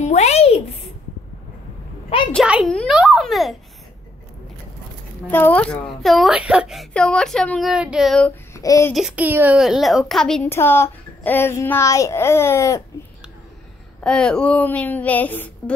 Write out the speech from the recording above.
Waves! They're ginormous! So what I'm gonna do is just give you a little cabin tour of my room in this.